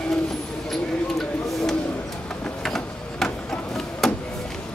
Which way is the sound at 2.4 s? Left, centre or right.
Centre.